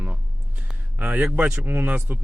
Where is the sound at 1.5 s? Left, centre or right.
Right.